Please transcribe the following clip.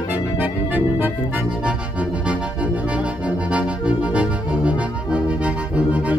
(no speech)